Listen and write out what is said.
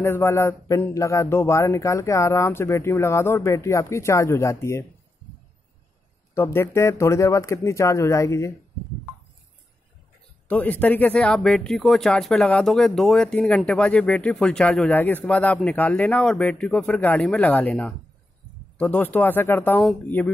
वाला पिन लगा दो बार निकाल के आराम से बैटरी में लगा दो और बैटरी आपकी चार्ज हो जाती है। तो अब देखते हैं थोड़ी देर बाद कितनी चार्ज हो जाएगी ये। तो इस तरीके से आप बैटरी को चार्ज पे लगा दोगे, 2 या 3 घंटे बाद ये battery full charge हो जाएगी। इसके बाद आप निकाल लेना और बैटरी को फिर गाड़ी में लगा लेना। तो दोस्तों आशा करता हूँ ये।